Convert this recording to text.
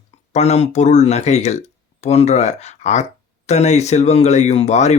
பணம், பொருள், நகைகள் போன்ற அத்தனை செல்வங்களையும் வாரி.